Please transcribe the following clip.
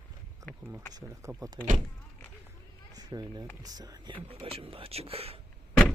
Kapımı şöyle kapatayım. Şöyle bir saniye, bagajım da açık.